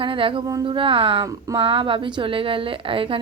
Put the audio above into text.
এখানে দেখো বন্ধুরা, মা বাবি চলে গেলে এখানে।